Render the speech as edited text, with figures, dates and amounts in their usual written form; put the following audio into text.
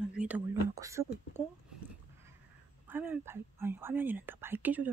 위에다 올려놓고 쓰고 있고, 화면이란다. 밝기 조절.